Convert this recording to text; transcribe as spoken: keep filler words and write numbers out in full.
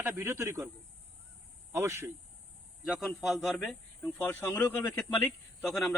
একটা ভিডিও তৈরি করব অবশ্যই, যখন ফল ধরবে এবং ফল সংগ্রহ করবে ক্ষেত মালিক, তখন আমরা।